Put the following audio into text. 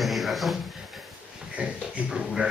Tenéis razón, ¿eh? Y procurar.